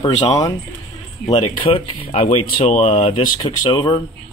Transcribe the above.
Peppers on, let it cook. I wait till this cooks over.